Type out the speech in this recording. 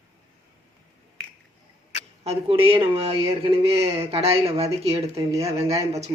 அது கூடயே நம்ம ஏற்கனவே கடாயில் வதக்கி எடுத்தோம் இல்லையா, வெங்காயம் பச்சை.